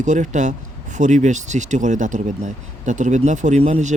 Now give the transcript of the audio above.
একটা পরিবেশ সৃষ্টি করে দাঁতর বেদনায়। দাঁতর বেদনার পরিমাণ হিসেবে।